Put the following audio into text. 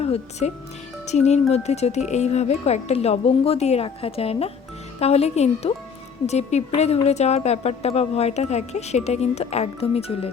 হচ্ছে চিনির মধ্যে যদি এইভাবে কয়েকটা লবঙ্গ দিয়ে রাখা যায় না, তাহলে কিন্তু যে পিঁপড়ে ধরে যাওয়ার ব্যাপারটা বা ভয়টা থাকে সেটা কিন্তু একদমই চলে।